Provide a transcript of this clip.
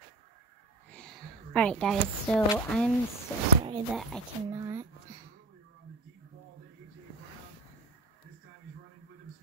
Alright guys, so I'm so sorry that I cannot.